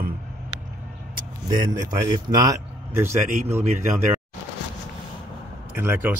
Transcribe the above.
Then if not, there's that 8 millimeter down there. And like I was